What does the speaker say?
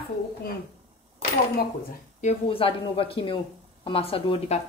Ou com alguma coisa. Eu vou usar de novo aqui meu amassador de batata.